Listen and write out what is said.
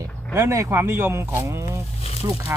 แล้วในความนิยมของ ลูกค้า